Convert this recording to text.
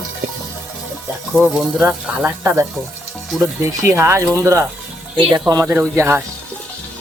দেখো বন্ধুরা, কালারটা দেখো, পুরো দেশি হাঁস বন্ধুরা। এই দেখো আমাদের ওই যে হাঁস।